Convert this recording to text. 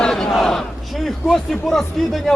Що їх кості порозкидані.